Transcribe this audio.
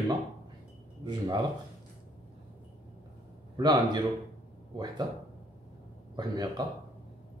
الماء جوج معالق، ولا غنديرو واحد المعلقة.